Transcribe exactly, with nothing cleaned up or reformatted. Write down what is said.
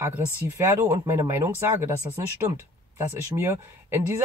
Aggressiv werde und meine Meinung sage, dass das nicht stimmt. Dass ich mir in dieser